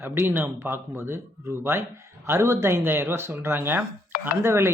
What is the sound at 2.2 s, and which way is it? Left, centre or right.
Speech, right.